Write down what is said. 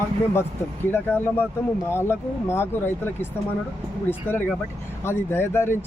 మేము బతుకుతాం, క్రీడాకారులు బతుకుతాము. వాళ్ళకు మాకు రైతులకు ఇస్తామన్నాడు, ఇప్పుడు ఇస్తలేడు. కాబట్టి అది దయదారించి.